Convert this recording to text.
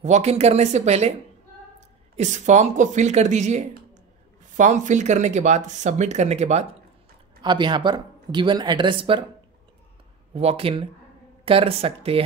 Walk in करने से पहले इस फॉर्म को फिल कर दीजिए। फॉर्म फिल करने के बाद, सबमिट करने के बाद आप यहाँ पर गिवन एड्रेस पर वॉक इन कर सकते हैं।